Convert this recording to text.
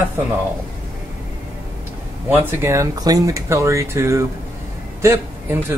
Ethanol. Once again, clean the capillary tube, dip into